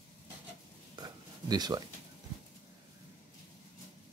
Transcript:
This one.